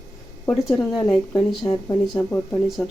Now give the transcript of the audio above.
பிடிச்சிருந்தால் லைக் பண்ணி, ஷேர் பண்ணி, சப்போர்ட் பண்ணி.